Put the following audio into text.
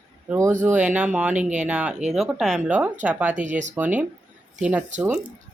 రోజు అయినా మార్నింగ్ అయినా ఏదో ఒక టైంలో చపాతీ చేసుకొని తినచ్చు.